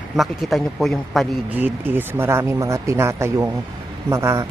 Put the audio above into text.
Makikita nyo po yung paligid is maraming mga tinatayong mga